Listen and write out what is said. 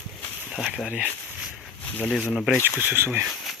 Так, далі я залізу на бричку цю свою.